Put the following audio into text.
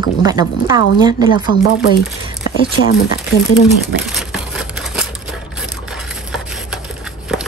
Cũng bạn ở Vũng Tàu nha. Đây là phần bao bì và extra mình tặng kèm cho đơn hàng bạn.